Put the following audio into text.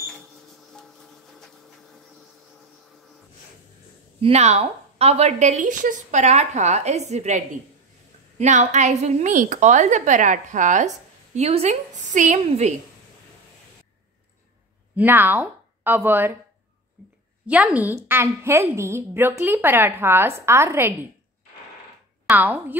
Now our delicious paratha is ready. Now I will make all the parathas using same way. Now our yummy and healthy broccoli parathas are ready. Now you